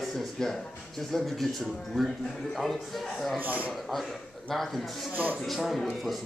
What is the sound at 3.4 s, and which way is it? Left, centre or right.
Speech, right.